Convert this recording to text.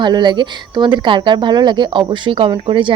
ভালো লাগে। তোমাদের কার কার ভালো লাগে অবশ্যই কমেন্ট করে।